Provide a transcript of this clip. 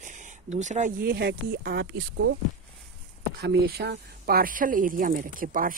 दूसरा ये है कि आप इसको हमेशा पार्शल एरिया में रखें।